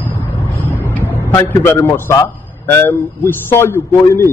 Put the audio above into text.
Thank you very much, sir. We saw you going in.